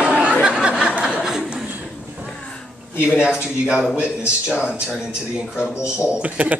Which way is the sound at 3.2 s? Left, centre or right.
Centre.